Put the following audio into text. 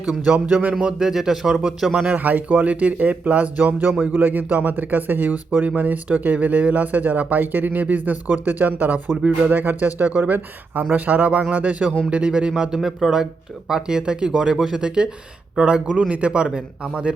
জমজমের মধ্যে যেটা সর্বোচ্চ মানের হাই কোয়ালিটির A+ জমজম, ওইগুলো কিন্তু আমাদের কাছে হিউজ পরিমাণে স্টক অ্যাভেলেবেল আছে। যারা পাইকারি নিয়ে বিজনেস করতে চান তারা ফুল ভিডিওটা দেখার চেষ্টা করবেন। আমরা সারা বাংলাদেশে হোম ডেলিভারির মাধ্যমে প্রোডাক্ট পাঠিয়ে থাকি, ঘরে বসে থেকে প্রোডাক্টগুলো নিতে পারবেন। আমাদের।